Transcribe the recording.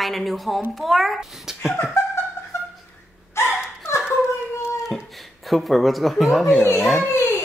A new home for. Oh my god. Cooper, what's going on here, man?